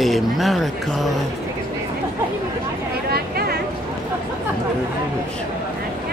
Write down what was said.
America.